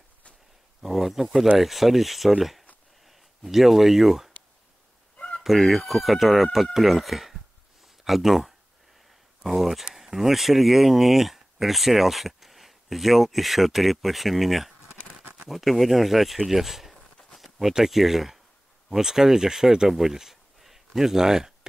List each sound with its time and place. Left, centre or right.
0.8 s speech: centre
5.1 s fowl: left
5.4 s speech: centre